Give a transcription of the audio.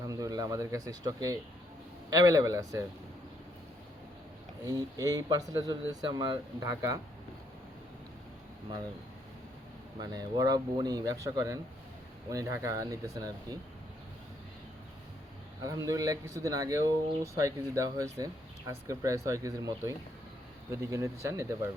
আলহামদুলিল্লাহ আমাদের কাছে স্টকে অ্যাভেলেবেল আছে আর কি। এই পার্সেলটা চলে যাচ্ছে আমার ঢাকা, আমার মানে বড় আব্বু উনি ব্যবসা করেন, উনি ঢাকা নিতেছেন আর কি। আলহামদুলিল্লাহ কিছুদিন আগেও 6 কেজি দেওয়া হয়েছে, আজকে প্রায় 6 কেজির মতোই। যদি কেউ নিতে চান নিতে পারবেন।